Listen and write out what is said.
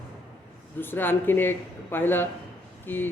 दुसरं आणखीन एक पाहिलं की.